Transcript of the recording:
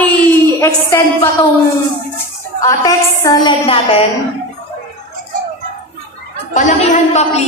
I-extend pa tong text sa LED natin. Palakihan pa, please.